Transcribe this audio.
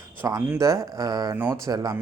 So அந்த notes எல்லாமே.